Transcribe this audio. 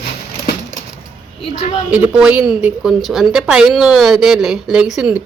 ఇది పోయింది కొంచెం, అంటే పైన అదేలే లెగిసింది.